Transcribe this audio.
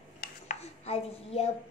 அது.